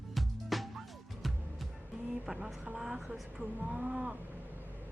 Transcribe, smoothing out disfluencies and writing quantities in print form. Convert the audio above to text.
นี่ปัดมาสคาร่าคือสะพรึงมาก